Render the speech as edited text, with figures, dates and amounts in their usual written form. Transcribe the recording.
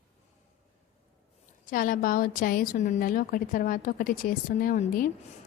చాలా బాగా వచ్చాయి సున్నుండలు. ఒకటి తర్వాత ఒకటి చేస్తూనే ఉంది.